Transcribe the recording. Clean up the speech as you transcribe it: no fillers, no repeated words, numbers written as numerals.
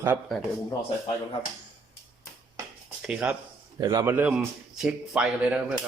ครับเดี๋ยวผมถอดสายไฟก่อนครับ โอเคครับ เดี๋ยวเรามาเริ่มเช็คไฟกันเลยนะครับเพื่อนครับ